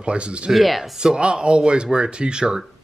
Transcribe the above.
Places too. Yes. So I always wear a t-shirt.